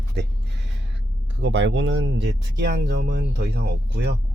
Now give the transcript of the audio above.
네, 그거 말고는 이제 특이한 점은 더 이상 없고요.